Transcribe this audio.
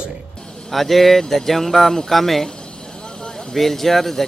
આજે ધજંબા મુકામે વેલઝર.